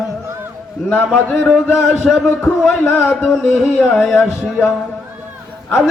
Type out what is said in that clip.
নামাজ রোজা সব খুয়াইলা দুনিয়ায় আসিয়া। আজ।